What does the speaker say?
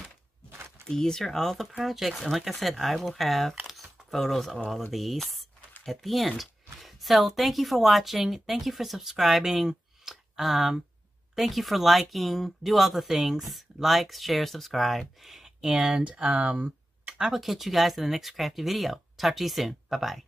These are all the projects. And like I said, I will have photos of all of these at the end. So thank you for watching. Thank you for subscribing. Thank you for liking. Do all the things. Like, share, subscribe. And I will catch you guys in the next crafty video. Talk to you soon. Bye-bye.